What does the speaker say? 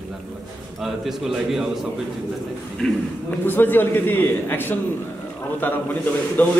जानुभयो। त्यसको लागि अब सबै टिमलाई चाहिँ। पुष्पजी, अलिकति एक्सन अवतारमा पनि तपाईँ उदाउँदै।